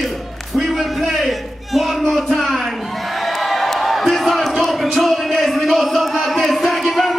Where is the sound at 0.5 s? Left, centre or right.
Centre.